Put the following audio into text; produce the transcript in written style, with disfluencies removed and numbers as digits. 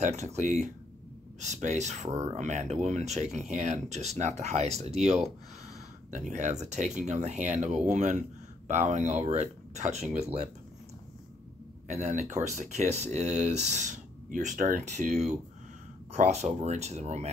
Technically, space for a man to woman, shaking hand, just not the highest ideal. Then you have the taking of the hand of a woman, bowing over it, touching with lip. And then, of course, the kiss is you're starting to cross over into the romantic.